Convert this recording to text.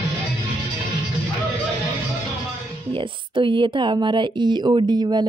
Yes, तो ये था हमारा EOD वाला।